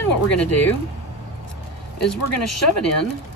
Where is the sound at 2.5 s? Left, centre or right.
Left.